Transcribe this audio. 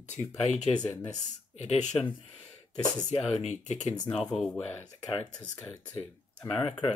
Two pages in this edition. This is the only Dickens novel where the characters go to America.